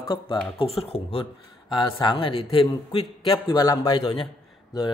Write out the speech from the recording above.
Cấp và công suất khủng hơn. Sáng này thì thêm kép Q35 bay rồi nhé. Rồi.